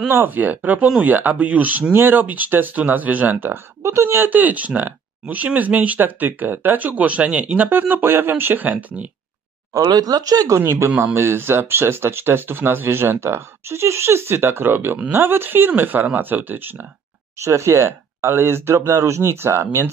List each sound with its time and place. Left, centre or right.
0.1 s speech: right
3.8 s speech: right
4.3 s speech: right
9.8 s speech: right
10.6 s speech: right
11.1 s speech: right
17.4 s speech: right